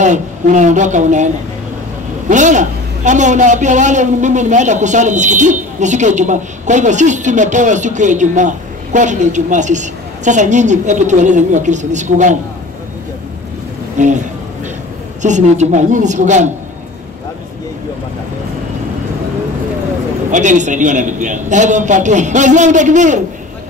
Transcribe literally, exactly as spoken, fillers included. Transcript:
Unaondoka unaenda. Unaona? Ama unaambia wale, mimi nimeenda kusali msikitini ni siku ya Ijumaa. Kwa hivyo sisi tumepewa siku ya Ijumaa, kwetu ni Ijumaa sisi. Sasa nyinyi, hebu tueleze nyinyi Wakristo ni siku gani? Eh. Sisi ni Ijumaa, nyinyi ni siku gani? Wacha nisaidiwe na ndugu yangu. Hebu mpatie. Waislamu takbir.